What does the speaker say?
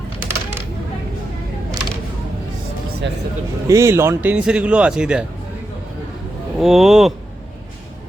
এই লন টেনিসের এগুলো আছে, এই দেখ। ও।